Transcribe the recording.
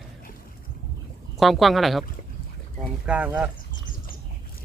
ความกว้างเท่าไหร่ครับ ความกว้างก็